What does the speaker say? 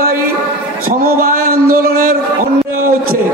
সমবায় আন্দোলনের অন্যায় হচ্ছে।